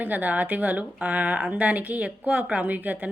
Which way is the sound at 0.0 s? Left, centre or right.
Right.